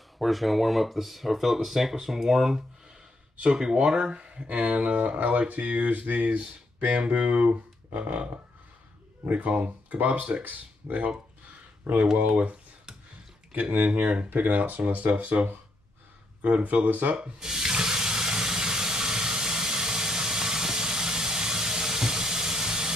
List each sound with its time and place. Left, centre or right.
0.2 s speech: centre; by 11.1 s right
13.5 s speech: right
14.3 s speech: right
16.6 s speech: right
17.2 s sink: centre